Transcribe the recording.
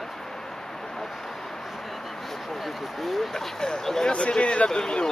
On change de côté. Bien serrer les abdominaux.